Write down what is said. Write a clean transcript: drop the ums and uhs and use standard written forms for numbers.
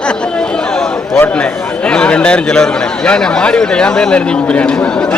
போட்டனே, இன்னும் 2000 செலவு இருக்குண்ணே. ஏன் மாடி விட்ட என் பேர்ல எழுதி வைக்க போறியானே?